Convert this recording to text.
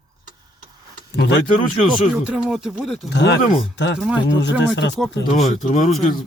Ну, Давайте ручки, що Копію ж. отримувати будете? Так, Будемо? Тримайте, так, то ми вже 10 разів отримайте копію. питали. Давай, тримай ручки.